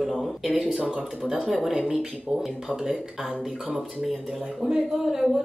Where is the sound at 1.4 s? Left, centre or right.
Centre.